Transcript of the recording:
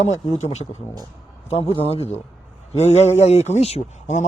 Саме Юлію Тимошенко фільмував. Там видно на відео. Я її кличу, вона.